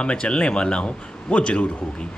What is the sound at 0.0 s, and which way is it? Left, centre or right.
Speech, left.